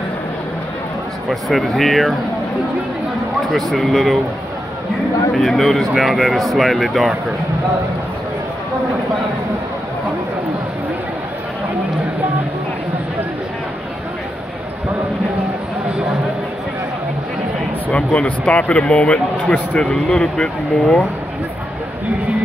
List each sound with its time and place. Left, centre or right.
1.3 s speech: centre
3.7 s speech: centre
5.4 s speech: centre
17.9 s speech: centre
19.9 s speech: centre